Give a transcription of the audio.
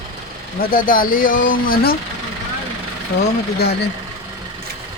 Madadali yung ano? Oo, madadali.